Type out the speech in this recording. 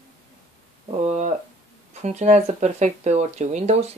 Funcționează perfect pe orice Windows.